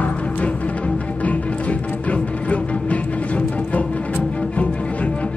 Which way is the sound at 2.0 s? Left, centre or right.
Left.